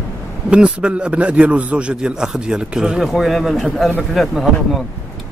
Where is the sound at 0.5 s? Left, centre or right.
Centre.